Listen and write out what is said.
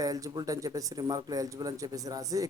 Eligibility అని చెప్పేసి రిమార్క్లో eligible అని చెప్పేసి రాసి.